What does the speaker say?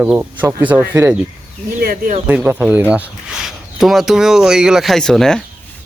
সব কিছু আবার ফিরাই দিক। কথা বলি না, আসো। তুমিও এইগুলা খাইছো না?